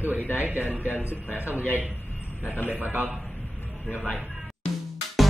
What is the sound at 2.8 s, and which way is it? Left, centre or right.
Speech, right.